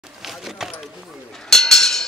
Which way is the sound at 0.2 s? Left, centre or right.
Centre.